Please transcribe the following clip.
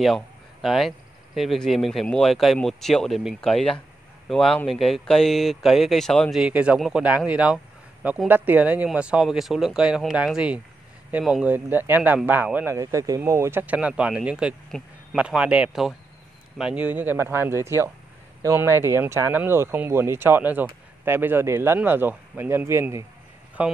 Nhiều. Đấy, thế việc gì mình phải mua cái cây 1 triệu để mình cấy ra, đúng không? Mình cái cây cấy cây xấu làm gì, cái giống nó có đáng gì đâu. Nó cũng đắt tiền đấy, nhưng mà so với cái số lượng cây nó không đáng gì. Nên mọi người, em đảm bảo ấy là cái cây cấy mô ấy chắc chắn là toàn là những cây mặt hoa đẹp thôi, mà như những cái mặt hoa em giới thiệu. Nhưng hôm nay thì em chán lắm rồi, không buồn đi chọn nữa rồi. Tại bây giờ để lẫn vào rồi mà nhân viên thì không.